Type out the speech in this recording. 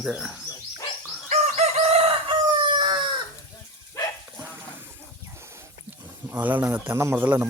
அதெல்லாம் நாங்கள் தென்னை மரத்தில்.